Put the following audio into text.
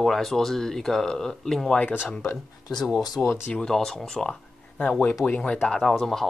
我来说是一个另外一个成本，就是我所有记录都要重刷，那我也不一定会打到这么好。